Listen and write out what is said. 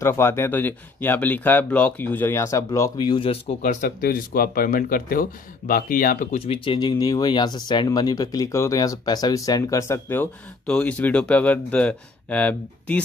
तरफ आते हैं तो यहाँ पे लिखा है ब्लॉक यूजर, यहाँ से आप ब्लॉक भी यूजर्स को कर सकते हो जिसको आप पेमेंट करते हो। बाकी यहाँ पे कुछ भी चेंजिंग नहीं हुआ। यहाँ से सेंड मनी पे क्लिक करो तो यहाँ से पैसा भी सेंड कर सकते हो। तो इस वीडियो पे अगर 30